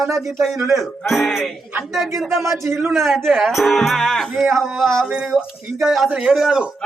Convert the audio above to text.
నాకు ఇట్లా ఇల్లు లేదు. అంటే గింత మంచి ఇల్లు ఉన్నదంటే నీ అవ్వ, ఇంకా అసలు ఏడు కాదు.